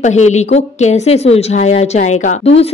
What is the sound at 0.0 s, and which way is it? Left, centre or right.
A woman's voice, left.